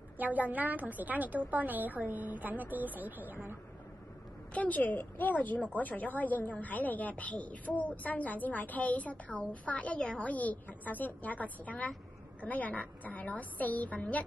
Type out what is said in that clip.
又潤啦，同時間亦都幫你去緊一啲死皮咁樣咯。跟住呢一個乳木果，除咗可以應用喺你嘅皮膚身上之外，其實頭髮一樣可以。首先有一個匙羹啦，咁一樣啦，就係攞1/4。